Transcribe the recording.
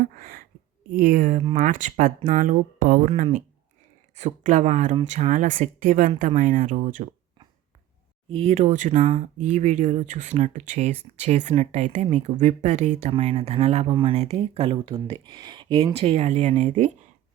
ఈ మార్చ్ 14 పౌర్ణమి శుక్రవారం చాలా శక్తివంతమైన రోజు. ఈ రోజున ఈ వీడియోలో చూసినట్టు చేసినట్టయితే మీకు విపరీతమైన ధనలాభం అనేది కలుగుతుంది. ఏం చేయాలి అనేది.